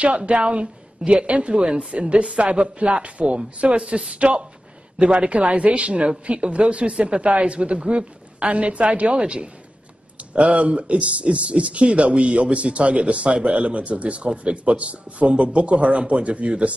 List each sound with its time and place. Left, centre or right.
0.3 s a woman's voice: right
1.5 s speech: right